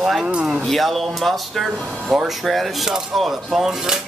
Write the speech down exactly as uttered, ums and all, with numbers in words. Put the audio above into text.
Like mm. Yellow mustard, horseradish sauce. Oh, the phone's ringing.